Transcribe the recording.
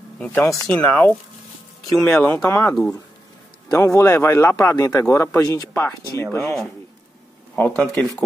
Então, sinal que o melão tá maduro. Então eu vou levar ele lá pra dentro agora pra gente partir, pra gente ver. Olha o tanto que ele ficou.